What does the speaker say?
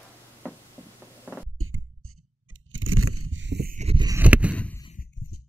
(no speech)